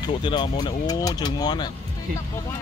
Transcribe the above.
លក់ទៀតបងប្អូនអូជើងមាន់។